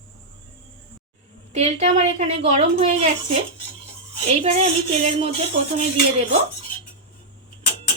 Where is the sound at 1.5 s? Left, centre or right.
Right.